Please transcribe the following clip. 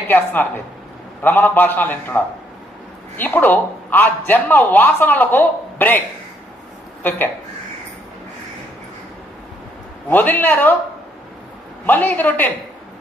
వేస్తున్నారు మీరు, రమణ భాషణాలు వింటున్నారు. ఇప్పుడు ఆ జన్మ వాసనలకు బ్రేక్ తొక్కారు, వదిలినారు, మళ్ళీ ఇది రొటీన్.